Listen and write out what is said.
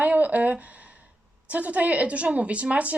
Co tutaj dużo mówić? Macie